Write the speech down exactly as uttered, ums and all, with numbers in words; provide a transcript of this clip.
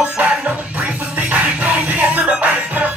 Riding on the three for six. Tuned in to the underground.